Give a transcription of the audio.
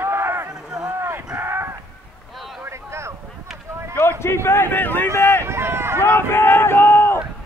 Go, keep it! Leave it, leave it! Drop it, go!